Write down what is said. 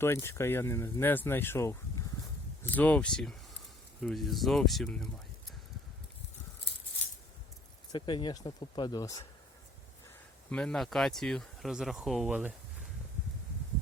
Бутончика я не знайшов. Зовсім, друзі, зовсім немає. Це, звісно, попадос. Ми на акацію розраховували.